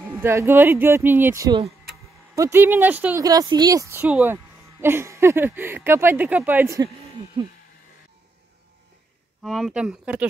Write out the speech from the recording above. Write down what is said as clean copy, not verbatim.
Да, говорит, делать мне нечего. Вот именно, что как раз есть чего. Копать да копать. А мама там картошку.